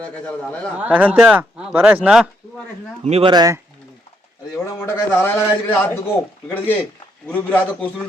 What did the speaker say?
कशाला झालाय? काय सांगत्या, बरं आहेस ना? मी बरं आहे. अरे, एवढा मोठा काय झालायला काय तिकडे? हात नको, इकडे घे. गुरु बिरु आता कोसळून.